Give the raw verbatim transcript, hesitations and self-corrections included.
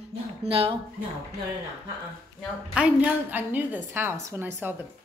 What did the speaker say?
No. No? No, no, no, no. Uh-uh. No. I know, I knew this house when I saw the